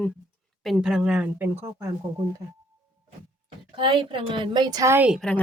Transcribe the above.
เป็นพลังงานเป็นข้อความของคุณค่ะ ใครพลังงานไม่ใช่พลังงาน